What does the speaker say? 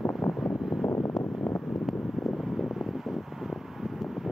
(no speech)